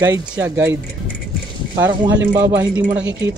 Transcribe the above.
Guide siya, guide. Para kung halimbawa hindi mo nakikita.